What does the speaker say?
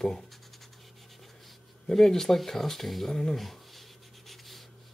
Maybe I just like costumes. I don't know.